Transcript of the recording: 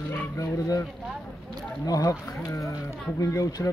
Davrida nohaq quvg'inga uchrab.